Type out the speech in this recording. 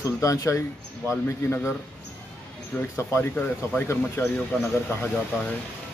सुल्तानशाही वाल्मीकि नगर जो एक सफाई कर्मचारियों का नगर कहा जाता है।